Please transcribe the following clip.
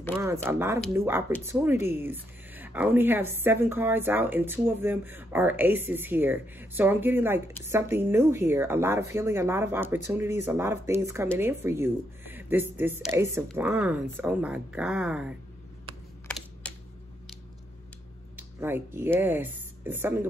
Wands, a lot of new opportunities. I only have 7 cards out and 2 of them are aces here. So I'm getting like something new here. A lot of healing, a lot of opportunities, a lot of things coming in for you. This Ace of Wands. Oh my God. Like, yes. And something